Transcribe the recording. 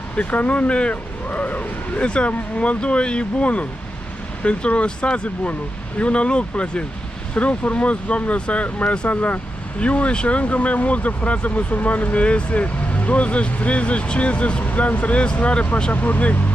Economie, este Moldova e bună, pentru stat e bună, e un loc plătit. Te rog frumos, doamnă Maia Sandu, eu și încă mai multă frate musulmană mi este 20, 30, 50 de ani trăiesc, n-are pașaport nici.